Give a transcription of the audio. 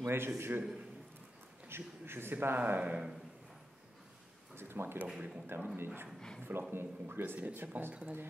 Ouais, je sais pas exactement à quelle heure vous voulez qu'on termine, mais il va falloir qu'on conclue assez vite, je pense.